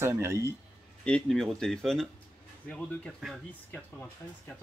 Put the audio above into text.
À la mairie et numéro de téléphone 02 90 93 14.